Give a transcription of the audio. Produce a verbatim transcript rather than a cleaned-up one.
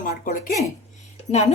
ಮಾಡ್ಕೊಳ್ಳೋಕ್ಕೆ ನಾನು.